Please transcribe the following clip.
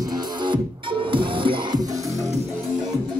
(no speech)